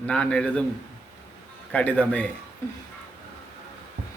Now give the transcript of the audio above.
ഞാൻ എഴുതും കടിതമേ.